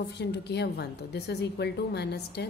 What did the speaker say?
Coefficient जो कि है 1, तो this is equal to -10।